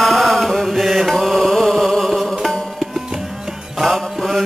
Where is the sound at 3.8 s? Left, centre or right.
Centre.